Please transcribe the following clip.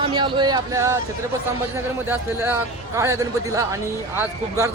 आम्ही आलोय आपल्या छत्रपती संभाजीनगरमध्ये असलेल्या काळ्या गणपतीला आणि आज खूप गर्दी.